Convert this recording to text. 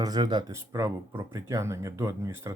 Розглядати справу про притягнення до адміністративної.